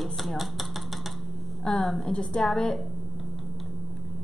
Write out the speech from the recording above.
You know, and just dab it.